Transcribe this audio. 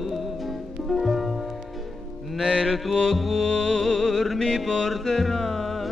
Nel tuo cuor mi porterai.